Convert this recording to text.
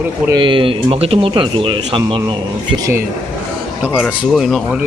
これ、負けてもらったんですよ、これ、3万の1000円。だからすごいな。あれ。